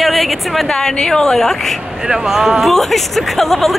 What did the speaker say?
Araya Getirme Derneği olarak Merhaba. Buluştuk kalabalık.